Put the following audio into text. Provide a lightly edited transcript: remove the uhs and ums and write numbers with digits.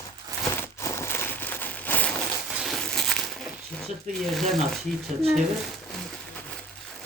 Çıtlı yerden aç, iyice çevir.